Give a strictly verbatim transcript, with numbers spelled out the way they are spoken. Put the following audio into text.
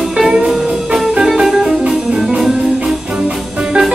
(no speech)